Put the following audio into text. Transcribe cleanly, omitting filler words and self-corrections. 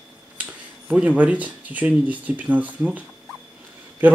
Будем варить в течение 10-15 минут.